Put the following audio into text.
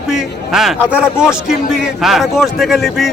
হ্যাঁ। আর তারা গোশ কিনবি, তারা গোশ দেখে নিবি।